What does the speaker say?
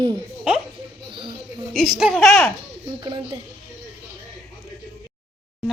ಇಷ್ಟ. ಕಣಂತೆ.